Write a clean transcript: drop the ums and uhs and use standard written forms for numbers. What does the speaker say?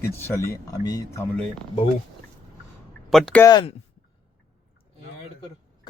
खाली आम्ही थांबलोय. भाऊ, पटकन.